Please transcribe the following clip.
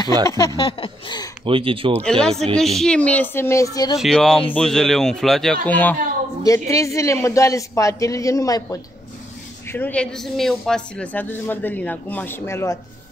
Umflat. Uite ce ochi are. Lasă că și mie se mi este rău. Și eu am buzele umflate acum. De 3 zile mă doare spatele, de nu mai pot. Și nu te-ai dus mie o pastilă, s-a dus Mădălina acum și mi-a luat.